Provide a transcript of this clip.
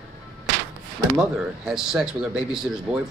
My mother had sex with her babysitter's boyfriend.